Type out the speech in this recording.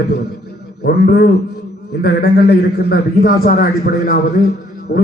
ஒன்று, இந்த இடங்களில் இருக்கின்ற விகிதாசார அடிப்படையிலாவது.